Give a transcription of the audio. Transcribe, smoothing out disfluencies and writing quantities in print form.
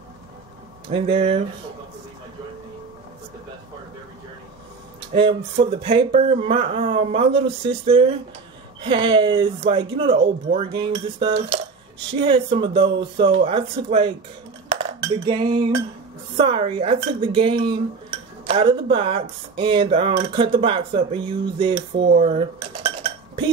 And there. And for the paper, my little sister has, like, you know, the old board games and stuff. She had some of those, so I took like the game. Sorry, I took the game out of the box and cut the box up and used it for